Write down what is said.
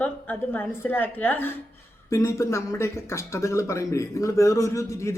അപ്പം അത് മനസ്സിലാക്കുക. പിന്നെ ഇപ്പം നമ്മുടെയൊക്കെ കഷ്ടതകൾ പറയുമ്പോഴേ നിങ്ങൾ വേറൊരു രീതി.